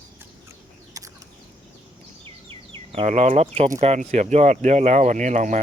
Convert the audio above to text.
เรารับชมการเสียบยอดเยอะแล้ววันนี้เรามา